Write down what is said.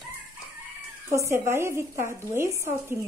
Você vai evitar doença autoimune.